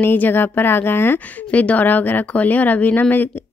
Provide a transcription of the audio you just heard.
नई जगह पर आ गए हैं। फिर दौरा वगैरह खोले और अभी ना मैं।